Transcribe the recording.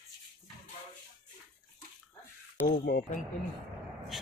Oh, mga